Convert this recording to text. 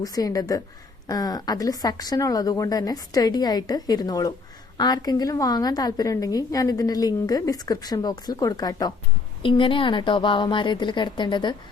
Use ചെയ്യേണ്ടത്. അതിൽ section ഉള്ളത് കൊണ്ട് തന്നെ സ്റ്റഡി ആയിട്ട് ഇരുന്നോളും. ആർക്കെങ്കിലും വാങ്ങാൻ താല്പര്യമുണ്ടെങ്കിൽ ഞാൻ ഇതിന്റെ ലിങ്ക് ഡിസ്ക്രിപ്ഷൻ ബോക്സിൽ കൊടുക്കാം കേട്ടോ. ഇങ്ങനെയാണ് കേട്ടോ വാവമാരെ ഇതിൽ കിടത്തേണ്ടത്.